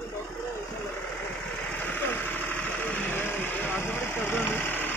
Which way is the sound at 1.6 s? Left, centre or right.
Centre.